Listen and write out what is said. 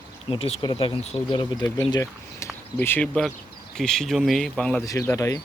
Notice করে থাকেন Saudi আরবে দেখবেন যে বেশিরভাগ কৃষি জমি বাংলাদেশের দ্বারাই।